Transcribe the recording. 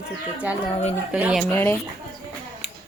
તો ચાલો હવે નીકળીએ મેળે.